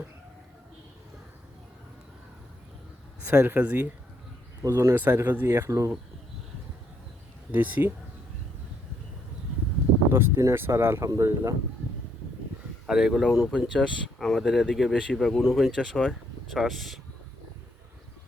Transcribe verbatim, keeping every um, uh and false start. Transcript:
চার কেজি ওজনের, চার কেজি এক লো দিছি, দশ দিনের চারা আলহামদুলিল্লাহ। আর এগুলো উনপঞ্চাশ, আমাদের এদিকে বেশিরভাগ উনপঞ্চাশ হয় চাষ।